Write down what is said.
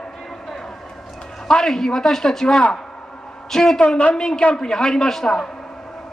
ある日、私たちは中東の難民キャンプに入りました。